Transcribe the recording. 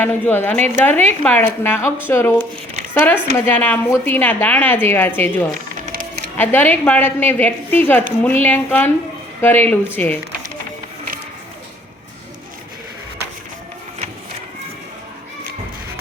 જુઓ, અને દરેક બાળકના અક્ષરો સરસ મજાના મોતીના દાણા જેવા છે. જુઓ, આ દરેક બાળકને વ્યક્તિગત મૂલ્યાંકન કરેલું છે.